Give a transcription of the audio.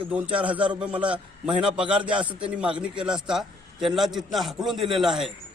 2-4 हजार रुपये मला महिना पगार द्या असं त्यांनी मागणी केलं असता त्यांना तिथनं हाकलून दिलेलं आहे.